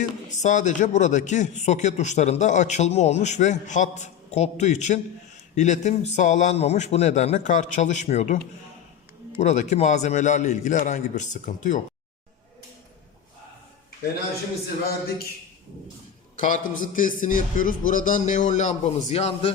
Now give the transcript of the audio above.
Sadece buradaki soket uçlarında açılma olmuş ve hat koptuğu için iletim sağlanmamış. Bu nedenle kart çalışmıyordu. Buradaki malzemelerle ilgili herhangi bir sıkıntı yok. Enerjimizi verdik. Kartımızın testini yapıyoruz. Buradan neon lambamız yandı.